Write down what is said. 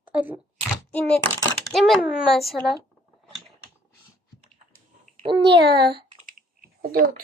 Dinle demedim ben sana. Ya. Hadi otur.